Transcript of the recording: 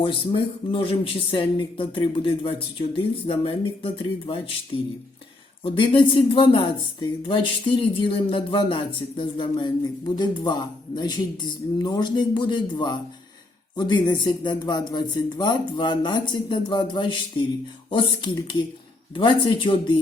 Восьмих, множимо чисельник на 3, буде 21, знаменник на 3 – 24. 11 дванадцятих, 24 ділимо на 12 на знаменник, буде 2, значить, множник буде 2. 11 на 2 – 22, 12 на 2 – 24. Оскільки 21